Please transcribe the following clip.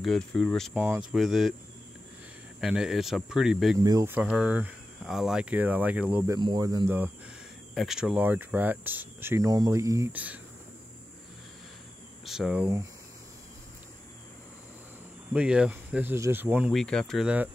Good food response with it, and it's a pretty big meal for her. I like it. I like it a little bit more than the extra large rats she normally eats. So, but yeah, this is just 1 week after that.